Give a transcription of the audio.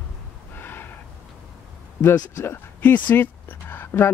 His street run.